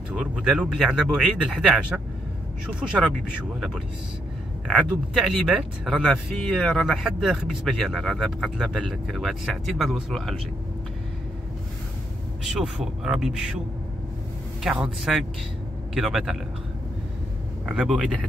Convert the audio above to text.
Tour قلنا لهم بلي عندنا موعد ال 11. شوفوا واش راهم يمشوا la police، عندهم تعليمات. رانا حد خميس مليانة، رانا بقات لنا بالك واحد ساعتين ما نوصلوا Alger. شوفوا راهم يمشوا 45 kilomètres à l'heure. عندنا موعد.